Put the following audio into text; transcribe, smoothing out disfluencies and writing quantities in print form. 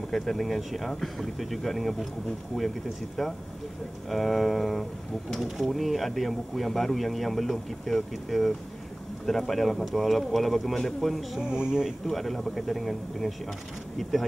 Berkaitan dengan Syiah, begitu juga dengan buku-buku yang kita sita. Buku-buku ni ada yang buku yang baru yang belum kita terdapat dalam fatwa. Walau bagaimanapun semuanya itu adalah berkaitan dengan Syiah. Kita